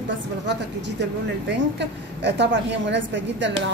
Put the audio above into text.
بس بالغطا الجديد اللون ال pink. طبعا هي مناسبة جدا.